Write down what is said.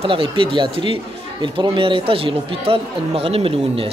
Aql-aɣ i pédiatrie, i le premier étage i l'hôpital n Meɣnem Lwennas.